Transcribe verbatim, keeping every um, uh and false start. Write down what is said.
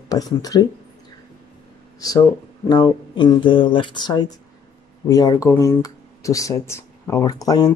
Python three. So now in the left side we are going to set our client.